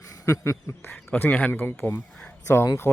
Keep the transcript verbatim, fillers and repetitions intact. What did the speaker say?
คนงานของผมสองคน